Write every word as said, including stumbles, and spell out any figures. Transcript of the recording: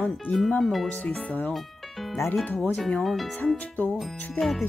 잎만 먹을 수 있어요. 날이 더워지면 상추도 추대하듯이.